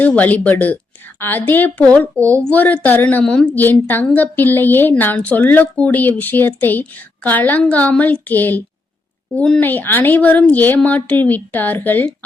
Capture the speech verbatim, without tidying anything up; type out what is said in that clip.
வழிபடு. அதேபோல் ஒவ்வொரு தருணமும் என் தங்க பிள்ளையே, நான் சொல்லக்கூடிய விஷயத்தை கலங்காமல் கேள். உன்னை அனைவரும் ஏமாற்றி விட்டார்கள்.